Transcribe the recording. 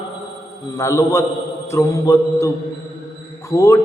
49 ಕೋಟಿ.